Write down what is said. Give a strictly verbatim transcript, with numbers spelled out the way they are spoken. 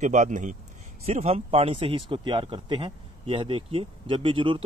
के बाद नहीं, सिर्फ हम पानी से ही इसको तैयार करते हैं। यह देखिए, जब भी जरूरत।